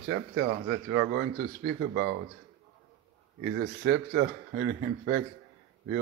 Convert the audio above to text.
Chapter that we are going to speak about is a chapter, in fact, we